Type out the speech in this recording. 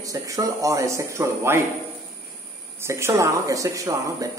Sexual or asexual? Why? Sexual ആണോ asexual ആണോ better?